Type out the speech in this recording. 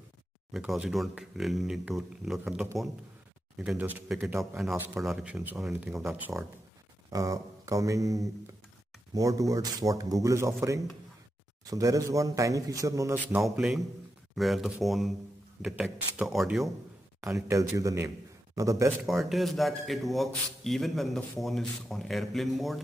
because you don't really need to look at the phone. You can just pick it up and ask for directions or anything of that sort. Coming more towards what Google is offering, so there is one tiny feature known as Now Playing, where the phone detects the audio and it tells you the name. Now the best part is that it works even when the phone is on airplane mode.